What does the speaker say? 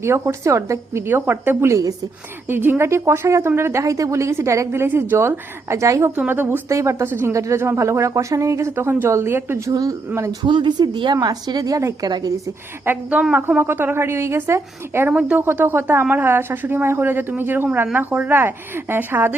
Video করছি, অর্ধেক video করতে ভুলে গেছি। এই ঝিঙ্গাটি কষাইয়া তোমরা দেখাইতে ভুলে গেছি, ডাইরেক্ট দিলেছি জল। আর যাই হোক, তোমরা তো বুঝতেই পারতেছো, ঝিঙ্গাটিটা যখন ভালো করে কষানো হয়ে গেছে তখন জল দিয়ে একটু ঝুল, মানে ঝুল দিছি, দিয়া মাছ ছিঁড়ে দিয়া ঢাইকা রাখি দিছি। একদম মাখো মাখো তরকারি হয়ে গেছে। এর মধ্যেও কত কথা আমার শাশুড়ি মায় হলে যে তুমি যেরকম রান্না কররায় স্বাদ।